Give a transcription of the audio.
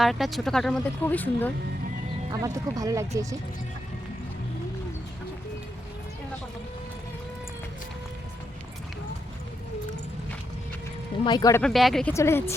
পার্কটা ছোটোখাটোর মধ্যে খুবই সুন্দর, আমার তো খুব ভালো লাগছে এসে। ও মাই গড, আমার ব্যাগ রেখে চলে যাচ্ছি।